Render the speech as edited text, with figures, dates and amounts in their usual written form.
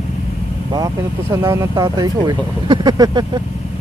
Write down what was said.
Baka kinutusan na ako ng tatay ko eh.